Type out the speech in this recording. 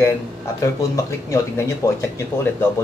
Then, after po maklik nyo, tingnan nyo po, check nyo po ulit, double.